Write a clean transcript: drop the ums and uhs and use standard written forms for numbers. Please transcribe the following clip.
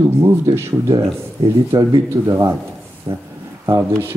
To move the shoulder a little bit to the right. The